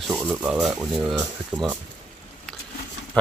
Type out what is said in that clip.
Sort of look like that when you pick them up.